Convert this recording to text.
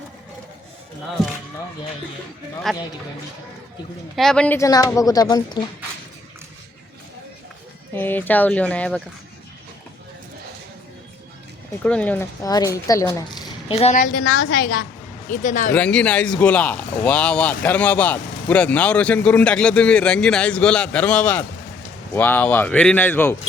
नाव नाव घ्या, नाव घ्या की बंडीचं तिकडून. ह्या बंडीचं नाव बघूत आपण. चला. हे चाव लिहून आहे बघा, इकडून लिहून आहे. अरे, इथं लिहून आहे. हे जाऊन आलं ते नावच आहे का इथं नाव? रंगीन आईस गोला, वा वा, धर्माबाद. पुरा नाव रोशन करून टाकलं तुम्ही. रंगीन आईस गोला, धर्माबाद. वा वा, व्हेरी नाईस भाऊ.